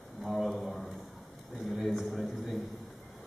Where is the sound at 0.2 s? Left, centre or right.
Centre.